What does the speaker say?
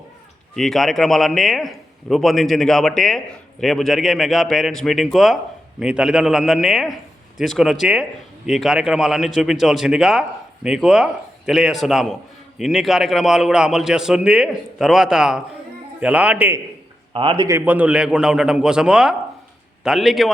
ఈ కార్యక్రమాలన్నీ రూపొందించింది. కాబట్టి రేపు జరిగే మెగా పేరెంట్స్ మీటింగ్కు మీ తల్లిదండ్రులందరినీ తీసుకొని వచ్చి ఈ కార్యక్రమాలన్నీ చూపించవలసిందిగా మీకు తెలియజేస్తున్నాము. ఇన్ని కార్యక్రమాలు కూడా అమలు చేస్తుంది. తర్వాత ఎలాంటి ఆర్థిక ఇబ్బందులు లేకుండా ఉండటం కోసము తల్లికి.